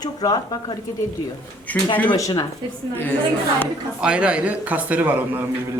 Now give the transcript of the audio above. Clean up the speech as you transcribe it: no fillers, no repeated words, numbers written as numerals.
Çok rahat bak hareket ediyor. Çünkü Kendi başına. Ayrı ayrı kasları var onların birbirlerine.